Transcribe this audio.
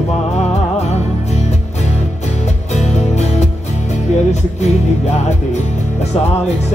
Tietysti kiinni jäätiin ja saalit.